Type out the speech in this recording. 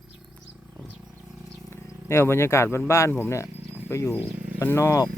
เนี่ยบรรยากาศบ้านๆผมเนี่ยก็อยู่บ้านนอก